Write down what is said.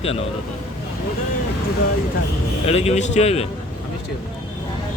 কেন? এটা কি মিষ্টি হইবে? মিষ্টি হবে।